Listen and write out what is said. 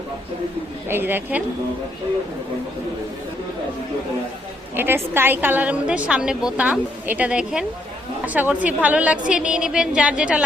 এই যে দেখেন, এটা স্কাই কালারের মধ্যে, সামনে বোতাম। এটা দেখেন, আশা করছি ভালো লাগছে, নিয়ে নেবেন যার যেটা।